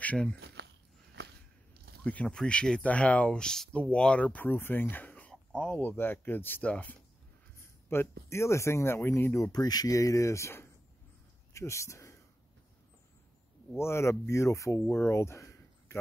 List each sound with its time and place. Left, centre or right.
0.0 s speech: left
2.2 s speech: centre
5.8 s speech: left
6.6 s speech: left
7.9 s speech: left
9.4 s speech: left
11.5 s speech: left
13.7 s speech: left